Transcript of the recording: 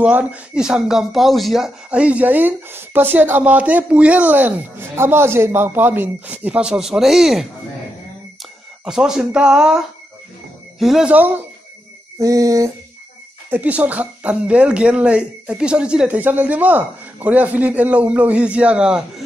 Chuan i sangam pau zia a hi zia in Pasian amate pui hen len ama zia in mangpa min i phat son son hi. A so sim ta hi le zong episode khat tan vel gen le episode chi le thei sam le ma Korea film en lo um lo hi chianga.